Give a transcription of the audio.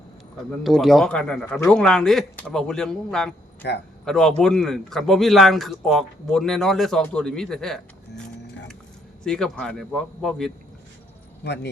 คันมัน ตัวเดียว กอดคอกันนั่นน่ะคันไปลงรางดิคันบอกเรื่องลงราง ครับ คันออกบนคันบ่มีรางคือออกบนแน่นอนเลยสองตัวนี่มีแต่แท้ ครับ 4กับ5เนี่ยบ่วิด งวดนี้